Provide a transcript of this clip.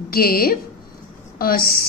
Gave a